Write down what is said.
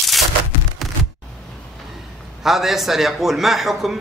هذا يسأل يقول: ما حكم